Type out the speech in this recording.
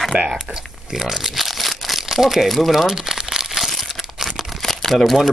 back, if you know what I mean. Okay, moving on. Another Wonder